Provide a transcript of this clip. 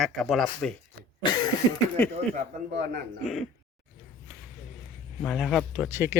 กับบ่รับเว้ย โทรศัพท์มันบ่นั่นนะ มาแล้วครับ ตรวจเช็ค